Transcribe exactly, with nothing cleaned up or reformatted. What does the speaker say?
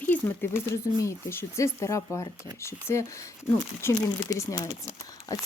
Візьмете, ви зрозумієте, що це стара партія, що це, ну, чим він відрізняється. А